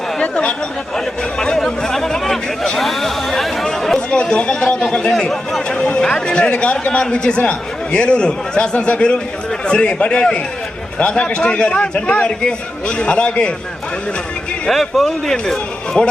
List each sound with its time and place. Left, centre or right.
0.2 s chatter: centre
0.9 s chatter: centre
4.2 s a man's voice: centre
5.6 s a man's voice: centre
14.7 s a man's voice: centre